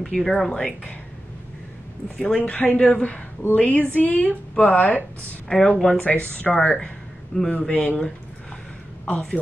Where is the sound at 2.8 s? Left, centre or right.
Left.